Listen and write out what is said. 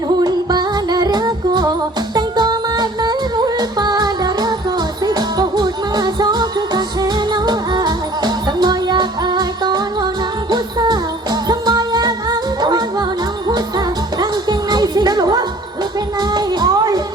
หุ่นปานาราโกแต่งตัวมาแม่หุ่นปาดาราโกสิก็พูดมาชอคือข้าแค่น้องอายสังบ่อยากอายตอนเว่าน้ำผู้สาวสังบ่อยากอายตอนเว่าน้ำผู้สาวกางเกงในสี ได้เหรอวะ คือเป็นไอ โอ้ย